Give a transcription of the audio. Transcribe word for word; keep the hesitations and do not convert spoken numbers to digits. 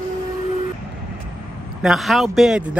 Now, how bad did